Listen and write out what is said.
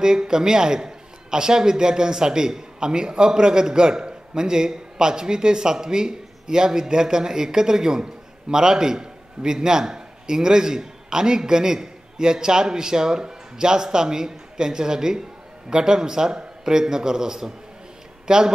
कमी आहेत अशा विद्यार्थ्यांसाठी आम्ही अप्रगत गट म्हणजे पाचवी ते सातवी या विद्यार्थ्यांना एकत्र घेऊन मराठी, विज्ञान, इंग्रजी आणि गणित या चार विषयावर जास्त आम्ही त्यांच्यासाठी गटानुसार प्रयत्न करत असतो. त्याच.